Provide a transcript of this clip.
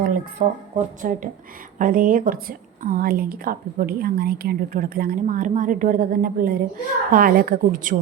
ഹോർലിക്സോ കുറച്ചായിട്ട്, വളരെ കുറച്ച്, അല്ലെങ്കിൽ കാപ്പിപ്പൊടി അങ്ങനെയൊക്കെയാണ് ഇട്ട് കൊടുക്കൽ. അങ്ങനെ മാറി മാറി ഇട്ട് കൊടുത്താൽ തന്നെ പിള്ളേർ പാലൊക്കെ കുടിച്ചോളും.